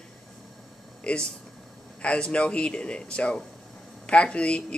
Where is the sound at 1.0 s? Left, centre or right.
Centre.